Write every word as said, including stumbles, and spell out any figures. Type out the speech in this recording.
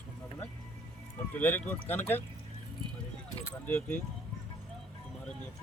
కదా. Okay, very good. కనుక మరి నీకు తండ్రి యొక్క, కుమారుని యొక్క.